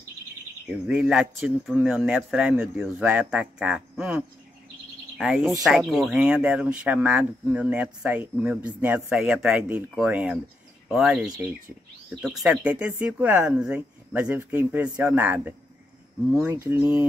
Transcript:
Eu vi ele latindo pro meu neto, falei, ai meu Deus, vai atacar. Aí sai correndo, era um chamado pro meu neto sair, meu bisneto sair atrás dele correndo. Olha, gente, eu tô com 75 anos, hein? Mas eu fiquei impressionada. Muito lindo.